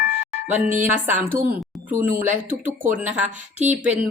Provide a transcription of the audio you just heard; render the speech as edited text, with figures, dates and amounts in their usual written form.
วันนี้3 ทุ่มครูนูและทุกๆคนนะคะ ที่เป็น